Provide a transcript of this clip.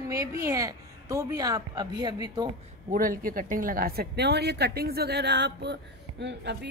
में भी हैं तो भी आप अभी अभी तो गुड़हल की कटिंग लगा सकते हैं। और ये कटिंग्स वगैरह आप अभी।